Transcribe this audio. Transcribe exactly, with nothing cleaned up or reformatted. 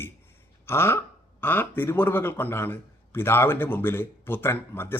ആ ആ തിരുമുറിവുകൾ കൊണ്ടാണ് പിതാവിന്റെ മുമ്പിൽ പുത്രൻ മധ്യസ്ഥ.